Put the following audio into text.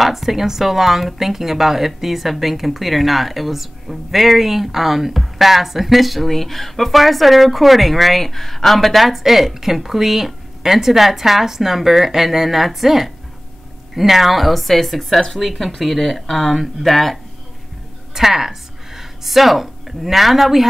It's taking so long thinking about if these have been complete or not. It was very fast initially before I started recording, right? But that's it. Complete, enter that task number, and then that's it. Now it'll say successfully completed that task. So now that we